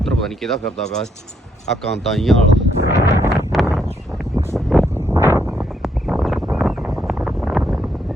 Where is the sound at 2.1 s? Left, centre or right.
Centre.